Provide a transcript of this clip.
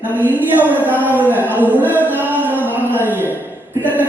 நம்ம இந்தியாவோட தாவாவில் அது உலக தாவாங்கிறத மறந்துடாதீங்க. கிட்டத்தட்ட.